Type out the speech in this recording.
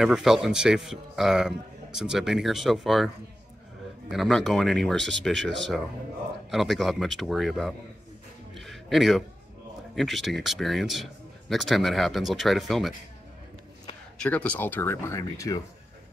Never felt unsafe since I've been here so far, and I'm not going anywhere suspicious, so I don't think I'll have much to worry about. Anywho, interesting experience. Next time that happens, I'll try to film it. Check out this altar right behind me, too.